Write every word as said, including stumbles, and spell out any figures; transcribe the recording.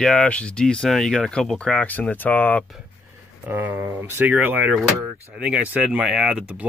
Dash is decent. You got a couple cracks in the top. Um, cigarette lighter works. I think I said in my ad that the blow